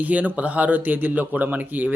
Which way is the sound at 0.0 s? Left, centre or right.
Right.